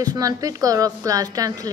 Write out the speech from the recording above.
Is Manpreet Kaur of class 10th.